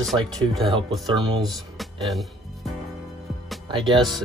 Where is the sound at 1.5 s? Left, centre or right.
Centre.